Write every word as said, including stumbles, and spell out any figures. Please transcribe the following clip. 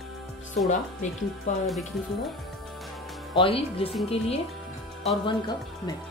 Soda, baking baking soda, oil greasing के लिए और वन कप मैदा।